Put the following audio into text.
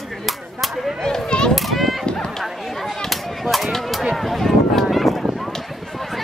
Hvor er jeg?